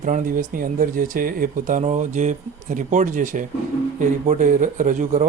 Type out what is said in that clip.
3 દિવસની અંદર જે છે એ પોતાનો જે રિપોર્ટ જે છે એ રિપોર્ટ એ રજૂ કરવા.